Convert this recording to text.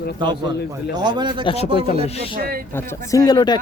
145। আচ্ছা, সিঙ্গেল ওটা।